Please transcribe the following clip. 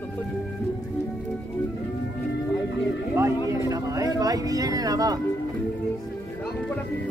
Va y viene nada más, ¿eh? Va y viene nada más.